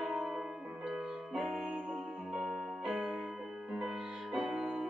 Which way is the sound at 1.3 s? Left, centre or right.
Centre.